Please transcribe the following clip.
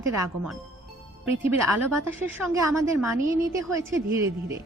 আগমন। পৃথিবীর আলো বাতাসের সঙ্গে আমাদের মানিয়ে নিতে হয়েছে ধীরে ধীরে।